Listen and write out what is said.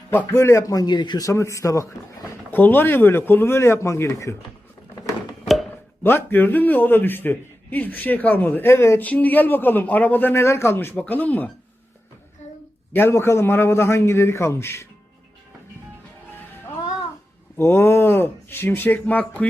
Bak böyle yapman gerekiyor Samet Usta bak. Kol var ya böyle, kolu böyle yapman gerekiyor. Bak gördün mü, o da düştü. Hiçbir şey kalmadı. Evet, şimdi gel bakalım arabada neler kalmış bakalım mı? Gel bakalım arabada hangileri kalmış. Oo, Şimşek McQueen.